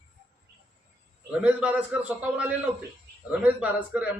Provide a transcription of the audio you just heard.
रमेश बारसकर स्वतःहून आलेले नव्हते. रमेश बारसकर.